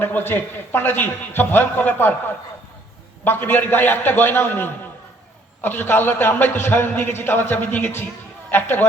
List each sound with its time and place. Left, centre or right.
0.0 s a man's voice: left